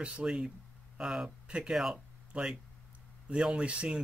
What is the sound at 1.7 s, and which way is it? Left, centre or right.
Speech, centre.